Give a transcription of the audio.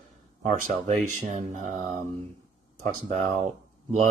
our salvation, talks about